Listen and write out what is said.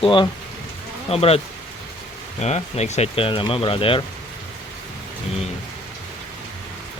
Ko ah. Ah, Brad. Ha? Na-excite ka na naman, brother.